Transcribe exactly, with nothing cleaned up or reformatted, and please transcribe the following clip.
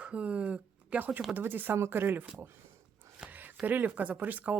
Е, Я хочу подивитись саме Кирилівку. Кирилівка, Запорізька.